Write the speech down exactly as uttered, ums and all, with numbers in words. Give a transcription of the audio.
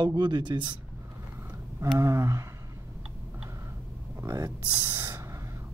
How good it is. Uh, let's.